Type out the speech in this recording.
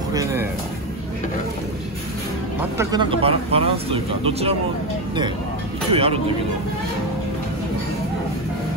これね、全くなんかバランスというか、どちらもね、勢いあるんだけど。